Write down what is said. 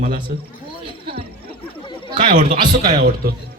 मला असं काय आवडतं? असं काय आवडतं?